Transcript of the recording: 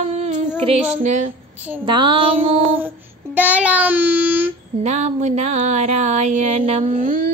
कृष्ण दामोदरम नाम नारायणम।